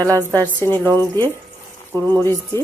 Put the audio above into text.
এলাচ, দারচিনি, লং দিয়ে, গোলমরিচ দিয়ে।